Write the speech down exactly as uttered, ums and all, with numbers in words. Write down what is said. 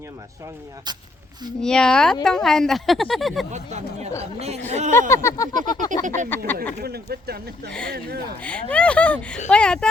Nhớ tông hành đó. Ôi à.